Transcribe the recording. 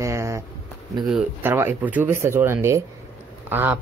మీకు తర్వాత ఇప్పుడు చూపిస్తా చూడండి. ఆ.